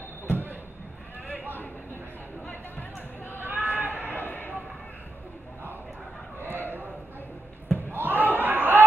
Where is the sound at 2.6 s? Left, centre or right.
Left.